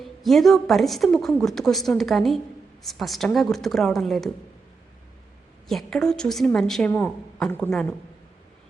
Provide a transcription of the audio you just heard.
ఏదో పరిచిత ముఖం గుర్తుకొస్తోంది, కానీ స్పష్టంగా గుర్తుకు రావడం లేదు. ఎక్కడో చూసిన మనిషేమో అనుకున్నాను.